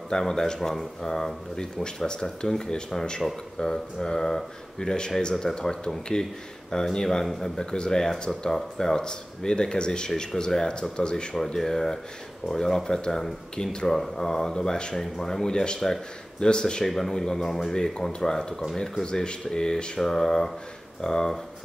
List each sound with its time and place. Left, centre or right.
0.1 s speech: centre
1.0 s speech: centre
8.1 s speech: centre; by 11.2 s left
11.3 s speech: centre
13.8 s speech: centre